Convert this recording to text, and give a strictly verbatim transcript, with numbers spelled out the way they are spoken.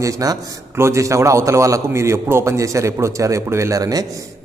చేసినా క్లోజ్ చేసినా కూడా అవతల వాళ్ళకు మీరు ఎప్పుడు ఓపెన్ చేశారు, ఎప్పుడు వచ్చారు, ఎప్పుడు వెళ్ళారని.